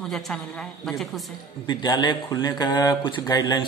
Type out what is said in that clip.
मुझे अच्छा मिल रहा है, बच्चे खुश हैं। विद्यालय खुलने का कुछ गाइडलाइन।